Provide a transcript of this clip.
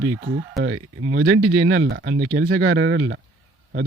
ಬೇಕು. ಮೊಜಂಟಿ ಜೈನ್ ಅಲ್ಲ, ಅಂದರೆ ಕೆಲಸಗಾರರಲ್ಲ. ಅದು.